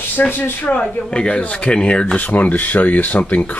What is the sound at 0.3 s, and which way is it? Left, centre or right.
Speech, left.